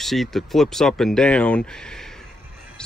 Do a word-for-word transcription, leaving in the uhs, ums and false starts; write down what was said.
Seat that flips up and down.